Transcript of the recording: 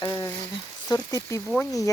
Сорти півонії.